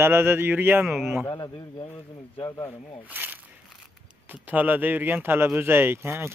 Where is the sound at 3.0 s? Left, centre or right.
Right.